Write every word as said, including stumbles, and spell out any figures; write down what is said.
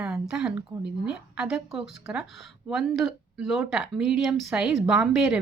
ಅಂತ ಅಂದ್ಕೊಂಡಿದ್ದೀನಿ. ಅದಕ್ಕೋಸ್ಕರ ಒಂದು ಲೋಟ ಮೀಡಿಯಮ್ ಸೈಜ್ ಬಾಂಬೆ ರವೆ.